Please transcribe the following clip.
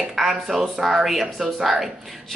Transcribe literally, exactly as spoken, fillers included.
I'm so sorry. I'm so sorry.